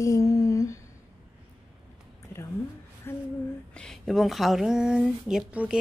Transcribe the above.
그럼 이번 가을은 예쁘게.